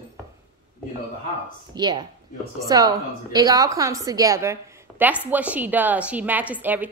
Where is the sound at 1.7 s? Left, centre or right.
Centre.